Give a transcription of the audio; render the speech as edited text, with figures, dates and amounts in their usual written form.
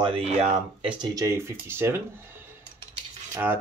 The STG 57.